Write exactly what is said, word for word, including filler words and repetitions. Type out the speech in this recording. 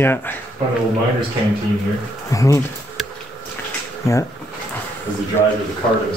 Yeah. Fun old miner's canteen here. Neat. Yeah. As the driver of the cart.